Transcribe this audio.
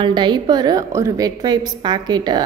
Diaper, ஒரு wet wipes packet.